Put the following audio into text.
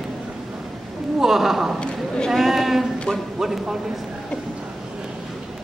Wow. And what do you call this?